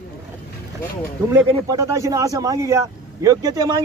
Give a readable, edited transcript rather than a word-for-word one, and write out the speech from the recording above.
तुमले कधी पटत असेल ना असं मागे घ्या, योग्य ते मागे.